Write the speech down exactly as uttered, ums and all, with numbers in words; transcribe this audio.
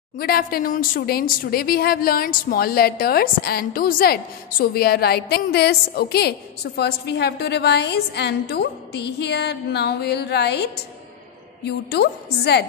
Good afternoon students. Today we have learned small letters N to Z. So we are writing this. Okay. So first we have to revise N to T here. Now we will write U to Z.